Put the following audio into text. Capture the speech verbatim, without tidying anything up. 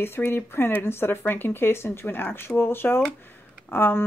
three D printed instead of Frankencased into an actual shell. Um,